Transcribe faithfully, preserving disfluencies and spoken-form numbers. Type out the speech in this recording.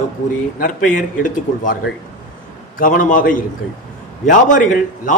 கூறி நற்பெயர் எடுத்துக்கொள்வார்கள். கவனமாக இருங்கள். வியாபாரிகள்.